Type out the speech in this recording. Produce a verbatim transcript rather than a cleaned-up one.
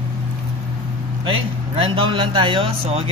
Okay, rundown lang tayo. So again,